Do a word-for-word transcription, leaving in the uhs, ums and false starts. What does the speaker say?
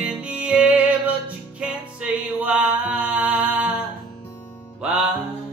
In the air, but you can't say why. Why?